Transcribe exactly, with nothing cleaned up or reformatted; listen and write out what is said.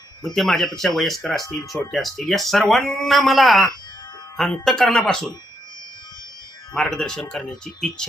मग ते माझ्यापेक्षा वयस्कर असतील, छोटे असतील, या सर्वांना मला अंतकरणापासून मार्गदर्शन करण्याची इच्छा.